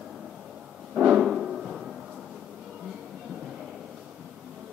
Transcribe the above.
(no speech)